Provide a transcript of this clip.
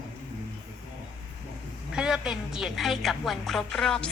เพื่อเป็นเกียรติให้กับวันครบรอบ